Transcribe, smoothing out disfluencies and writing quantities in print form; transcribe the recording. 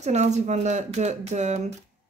Ten aanzien van de